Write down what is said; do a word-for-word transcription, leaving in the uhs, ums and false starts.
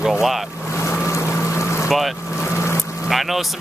A lot. But I know some.